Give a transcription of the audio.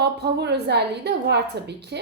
Power özelliği de var tabii ki.